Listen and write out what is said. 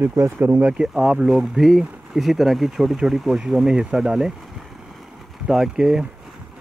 Request करूंगा कि आप लोग भी इसी तरह की छोटी छोटी कोशिशों में हिस्सा डालें ताकि।